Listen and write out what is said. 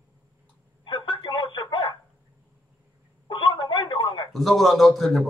C'est ça que moi je peur. Ozolanda ngai, ndeko na ngai? Toza kolanda très bien.